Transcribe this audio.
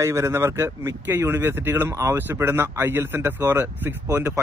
വരുന്നവർക്ക് മിക്ക യൂണിവേഴ്സിറ്റികളും ആവശ്യപ്പെടുന്ന ഐഎൽസിന്റെ സ്കോർ 6.5.